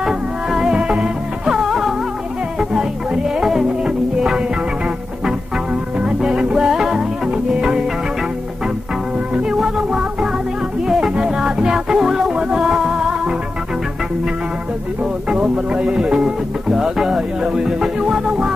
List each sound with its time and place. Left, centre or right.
0.0 s music: centre
0.7 s music: right
1.5 s music: centre
6.2 s music: right
9.3 s music: right
9.6 s music: centre
15.3 s music: right